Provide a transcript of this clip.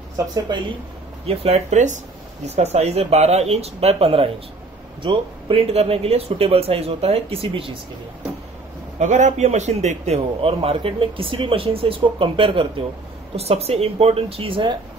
सबसे पहली ये फ्लैट प्रेस, जिसका साइज है 12 inch bye 15 inch, जो प्रिंट करने के लिए सुटेबल साइज होता है किसी भी चीज के लिए। अगर आप ये मशीन देखते हो और मार्केट में किसी भी मशीन से इसको कंपेयर करते हो तो सबसे इंपॉर्टेंट चीज है।